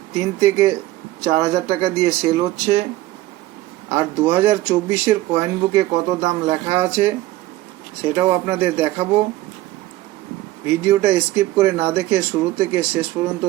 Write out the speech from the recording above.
3 থেকে 4 হাজার টাকা দিয়ে সেল হচ্ছে। আর 2024-এর কয়েন বুকে কত দাম লেখা আছে, সেটাও আপনাদের দেখাবো। ভিডিওটা স্কিপ করে না দেখে শুরু থেকে শেষ পর্যন্ত।